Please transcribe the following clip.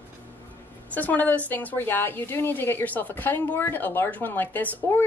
This is one of those things where, yeah, you do need to get yourself a cutting board, a large one like this, or